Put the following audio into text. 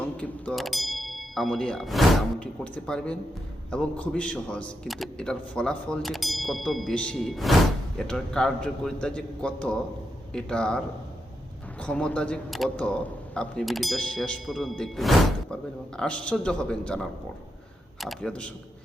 সংক্ষিপ্ত আমলে আপনি আমলটি করতে পারবেন এবং খুবই সহজ, কিন্তু এটার ফলাফল যে কত বেশি, এটার কার্যকারিতা যে কত, এটার ক্ষমতা যে কত, আপনি ভিডিওটা শেষ পর্যন্ত দেখলে জানতে পারবেন এবং আশ্চর্য হবেন জানার পর। প্রিয় দর্শক।